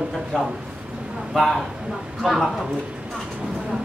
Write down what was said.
Thật rộng và không mặc áo ngực.